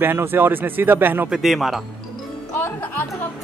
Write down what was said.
बहनों से और इसने सीधा बहनों पे दे मारा। और आधा।